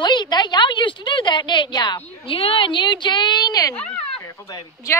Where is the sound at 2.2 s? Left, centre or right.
Left.